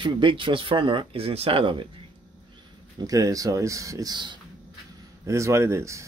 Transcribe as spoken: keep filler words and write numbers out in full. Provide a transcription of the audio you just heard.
Big transformer is inside of it. Okay, so it's, it's, it is what it is.